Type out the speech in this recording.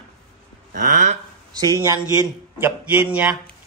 Đó, xi nhan zin, chụp zin nha.